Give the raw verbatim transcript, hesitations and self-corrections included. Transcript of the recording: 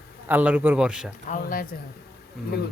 আল্লাহর উপর ভরসা। আল্লাহ। হুম।